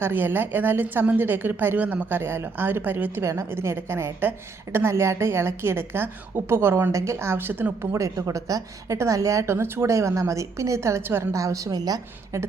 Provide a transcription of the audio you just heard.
അറിയാല്ല, ഏതായാലും ചമ്മന്തിയുടെയൊക്കെ ഒരു പരുവം നമുക്കറിയാമല്ലോ. ആ ഒരു പരുവത്തിൽ വേണം ഇതിനെടുക്കാനായിട്ട്. എന്നിട്ട് നല്ലതായിട്ട് ഇളക്കിയെടുക്കുക. ഉപ്പ് കുറവുണ്ടെങ്കിൽ ആവശ്യത്തിന് ഉപ്പും കൂടെ ഇട്ട് കൊടുക്കുക. എന്നിട്ട് നല്ലതായിട്ടൊന്ന് ചൂടായി വന്നാൽ മതി. പിന്നെ ഇത് തിളച്ച് വരേണ്ട ആവശ്യമില്ല. എന്നിട്ട്